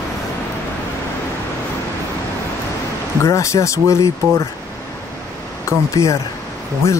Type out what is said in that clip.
Gracias, Willy, por confiar. Willy.